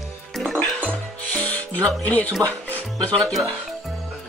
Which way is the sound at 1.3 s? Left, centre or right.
Left.